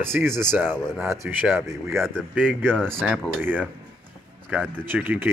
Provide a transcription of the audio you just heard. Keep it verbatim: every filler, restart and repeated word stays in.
Caesar salad, not too shabby. We got the big uh, sampler here. It's got the chicken.